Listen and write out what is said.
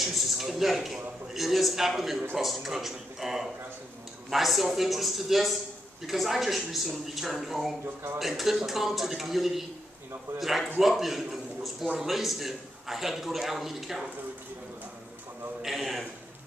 Massachusetts, Connecticut. It is happening across the country. My self-interest to this, because I just recently returned home and couldn't come to the community that I grew up in and was born and raised in. I had to go to Alameda County. And